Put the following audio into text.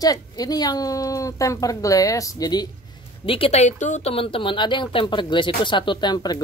Cek, ini yang tempered glass. Jadi di kita itu teman-teman ada yang tempered glass itu satu tempered.